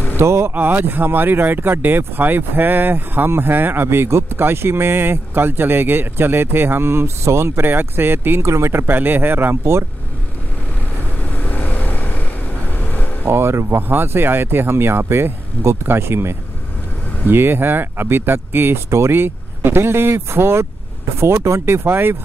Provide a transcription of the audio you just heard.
तो आज हमारी राइड का डे 5 है। हम हैं अभी गुप्त काशी में। कल चले थे हम सोनप्रयाग से 3 किलोमीटर पहले है रामपुर, और वहाँ से आए थे हम यहाँ पे गुप्त काशी में। ये है अभी तक की स्टोरी। दिल्ली 425।